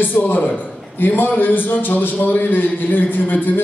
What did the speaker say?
Olarak imar revizyon çalışmaları ile ilgili hükümetimiz.